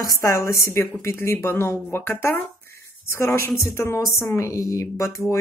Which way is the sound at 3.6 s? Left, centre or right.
Left.